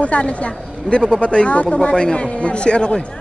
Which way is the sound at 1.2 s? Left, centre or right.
Left.